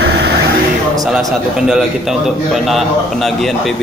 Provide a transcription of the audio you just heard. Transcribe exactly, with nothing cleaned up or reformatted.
Jadi salah satu kendala kita untuk penagihan P B.